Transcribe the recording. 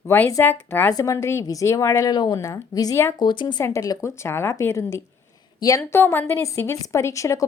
వైజాగ్, రాజమండ్రి, విజయవాడలలో ఉన్న విజయ కోచింగ్ సెంటర్లకు చాలా పేరుంది. ఎంతో మందిని సివిల్స్ పరీక్షలకు.